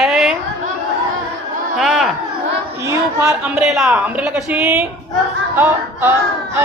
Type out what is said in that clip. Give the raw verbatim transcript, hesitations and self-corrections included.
आहे? हा, you for umbrella. Umbrella कशी? अ अ.